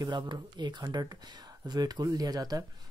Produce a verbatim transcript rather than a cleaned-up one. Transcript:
बराबर एक hundred wait को लिया जाता है।